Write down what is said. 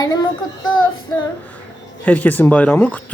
Bayramı kutlu olsun. Herkesin bayramı kutlu.